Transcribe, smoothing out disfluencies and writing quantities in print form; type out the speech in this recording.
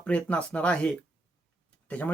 प्रयत्न असणार आहे. त्याच्यामुळे.